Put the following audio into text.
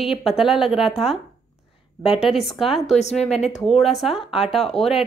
ये पतला लग रहा था बैटर इसका, तो इसमें मैंने थोड़ा सा आटा और ऐड।